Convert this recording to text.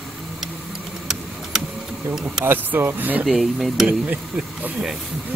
È un guasto. Mayday, Mayday. Ok.